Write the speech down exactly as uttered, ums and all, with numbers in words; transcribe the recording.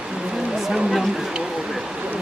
Sen yanlış.